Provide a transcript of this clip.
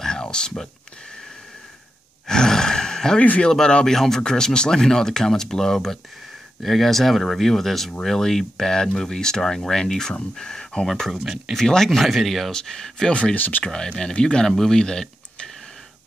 House. But however you feel about I'll Be Home for Christmas, let me know in the comments below. But there you guys have it, a review of this really bad movie starring Randy from Home Improvement. If you like my videos, feel free to subscribe. And if you got a movie that